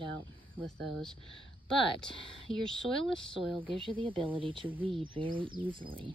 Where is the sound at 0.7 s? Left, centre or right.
Right.